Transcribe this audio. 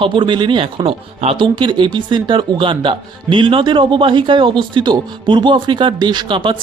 খবর মেলেনি এখনও। আতঙ্কের এপিসেন্টার উগান্ডা। নীলনদের অববাহিকায় অবস্থিত পূর্ব আফ্রিকার দেশ কাঁপাচ্ছে।